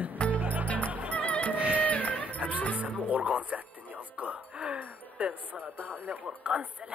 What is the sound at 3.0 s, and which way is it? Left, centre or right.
Music, right.